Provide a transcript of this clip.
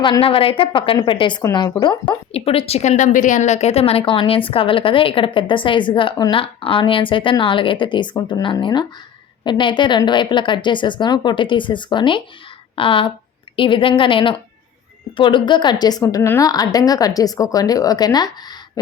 1 hour అయితే పక్కన పెట్టేసుకుందాం. ఇప్పుడు చికెన్ దమ్ బిర్యానీలోకి అయితే మనకి ఆనియన్స్ కావాలి కదా. ఇక్కడ పెద్ద సైజుగా ఉన్న ఆనియన్స్ అయితే 4 అయితే తీసుకుంటున్నాను నేను. వీటిని అయితే రెండు వైపులా కట్ చేసేసుకొని పొట్టు తీసేసుకొని ఈ విధంగా నేను పొడుగ్గా కట్ చేసుకుంటున్నాను, అడ్డంగా కట్ చేసుకోకండి, ఓకేనా.